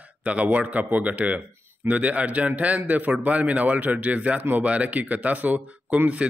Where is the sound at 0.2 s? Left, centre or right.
Right.